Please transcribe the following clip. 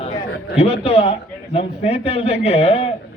ಇವತ್ತು ನಮ್ಮ ಸ್ನೇಹಿತ ಹೇಳ್ದಂಗೆ.